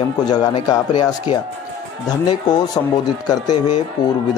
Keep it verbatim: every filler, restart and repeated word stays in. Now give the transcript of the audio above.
को जगाने का प्रयास किया। धरने को संबोधित करते हुए पूर्व।